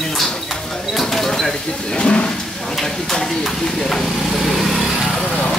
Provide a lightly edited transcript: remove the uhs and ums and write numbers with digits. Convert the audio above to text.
அடிச்சிட்டு அவன் தட்டி தட்டி தூக்கி.